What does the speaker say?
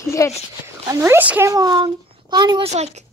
When Reese came along, Bonnie was like,